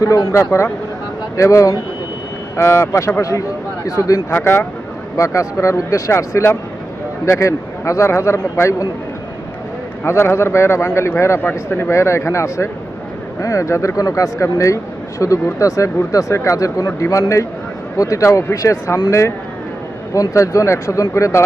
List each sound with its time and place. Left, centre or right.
0.0 s a man's voice: left
0.3 s speech: left
2.6 s a man's voice: left
4.3 s a man's voice: left
5.1 s speech: left
10.0 s a man's voice: left
20.1 s speech: left